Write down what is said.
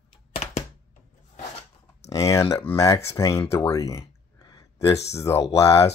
And Max Payne 3. This is the last